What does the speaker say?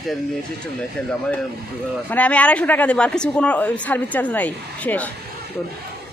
System নেই, আমার এখানে দোকান আছে। মানে আমি 250 টাকা দেবো, আর কিছু কোনো সার্ভিস চার্জ নাই, শেষ। গুড।